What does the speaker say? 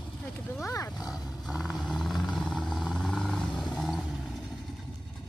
Aqui do lado.